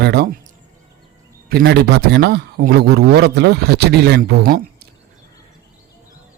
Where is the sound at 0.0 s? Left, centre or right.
Right.